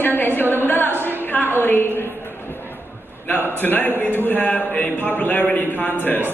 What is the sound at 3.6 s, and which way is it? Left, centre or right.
A man's voice, left.